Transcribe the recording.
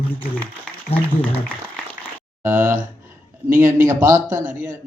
முடிக்கிறேன். நன்றி, வணக்கம். நீங்கள் பார்த்தா நிறைய.